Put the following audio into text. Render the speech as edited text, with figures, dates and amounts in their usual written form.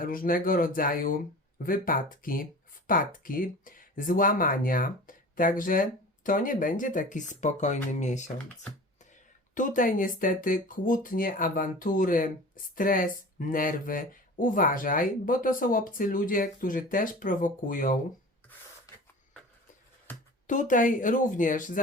Różnego rodzaju wypadki, wpadki, złamania. Także to nie będzie taki spokojny miesiąc. Tutaj niestety kłótnie, awantury, stres, nerwy. Uważaj, bo to są obcy ludzie, którzy też prowokują. Tutaj również.